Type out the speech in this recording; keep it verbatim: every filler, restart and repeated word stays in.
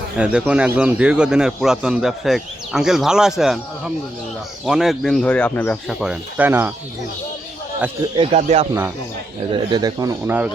হ্যাঁ, দেখুন একজন দীর্ঘদিনের পুরাতন ব্যবসায়িক। আঙ্কেল ভালো আছেন? আলহামদুলিল্লাহ। অনেক দিন ধরে আপনি ব্যবসা করেন, তাই না? আজকে এই গাদি আপনার? এই যে- এটা দেখুন ওনার।